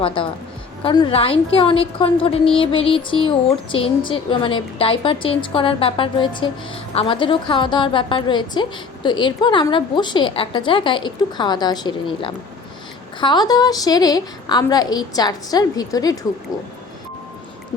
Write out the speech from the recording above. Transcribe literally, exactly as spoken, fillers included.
দাওয়া, কারণ রাইনকে অনেকক্ষণ ধরে নিয়ে বেরিয়েছি, ওর চেঞ্জ মানে ডাইপার চেঞ্জ করার ব্যাপার রয়েছে, আমাদেরও খাওয়া দাওয়ার ব্যাপার রয়েছে। তো এরপর আমরা বসে একটা জায়গায় একটু খাওয়া দাওয়া সেরে নিলাম। খাওয়া দাওয়া সেরে আমরা এই চার্চটার ভিতরে ঢুকবো।